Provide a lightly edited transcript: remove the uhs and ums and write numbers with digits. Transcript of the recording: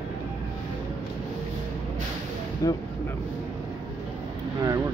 Nope, no. All right, we're